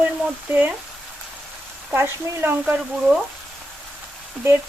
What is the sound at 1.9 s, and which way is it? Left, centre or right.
Speech, right.